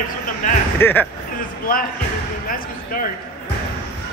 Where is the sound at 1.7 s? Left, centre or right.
Left.